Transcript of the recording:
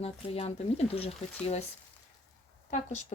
На троянди мені дуже хотілося. Також.